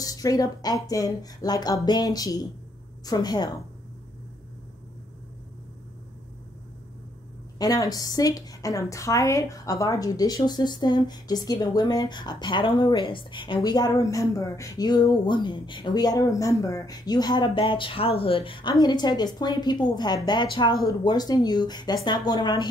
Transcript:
Straight up acting like a banshee from hell. And I'm sick and I'm tired of our judicial system just giving women a pat on the wrist. And we got to remember you're a woman. And we got to remember you had a bad childhood. I'm here to tell you there's plenty of people who've had bad childhood worse than you that's not going around